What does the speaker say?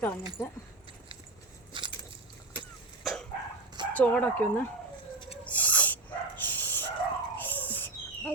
കളഞ്ഞിട്ട് ചോടൊക്കെ ഒന്ന്.